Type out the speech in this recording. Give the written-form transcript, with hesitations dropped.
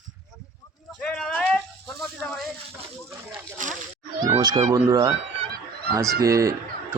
নমস্কার বন্ধুরা, আজকে।